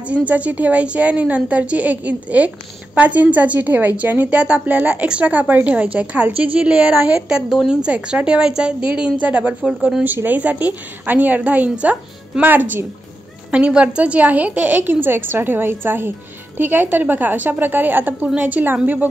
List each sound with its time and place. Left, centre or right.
0.1 s a woman's voice: centre
9.7 s a woman's voice: centre
10.0 s a woman's voice: right